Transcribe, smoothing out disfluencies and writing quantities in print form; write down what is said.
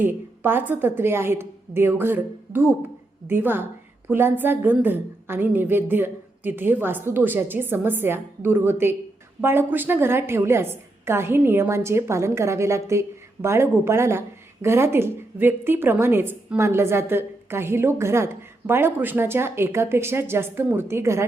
पाच तत्वे आहेत: देवघर, धूप, दिवा, फुलांचा गंध आणि नैवेद्य. तिथे वास्तुदोषाची समस्या दूर होते. बाळकृष्ण घरात ठेवल्यास काही नियमांचे पालन करावे लागते. बाळगोपाळाला घरातील व्यक्तीप्रमाणेच मानलं जातं. काही लोक घरात बाळकृष्णाच्या एकापेक्षा जास्त मूर्ती घरात.